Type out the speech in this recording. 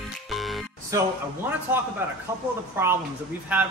So I want to talk about a couple of the problems that we've had.